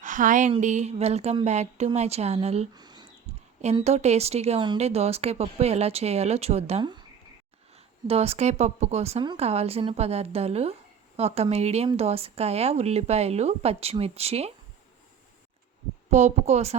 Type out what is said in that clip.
Hi అండి, welcome back to my channel. ఎంతో టేస్టీగా ఉండే దోసకాయ పప్పు ఎలా చేయాలో చూద్దాం. దోసకాయ పప్పు కోసం కావాల్సిన పదార్థాలు: ఒక మీడియం దోసకాయ, ఉల్లిపాయలు, పచ్చిమిర్చి. పోపు కోసం.